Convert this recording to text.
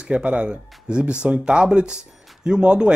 Que é para exibição em tablets, e o modo